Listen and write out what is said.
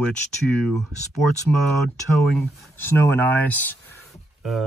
Switch to sports mode, towing, snow and ice.